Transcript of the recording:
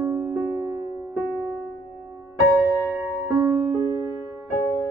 (no speech)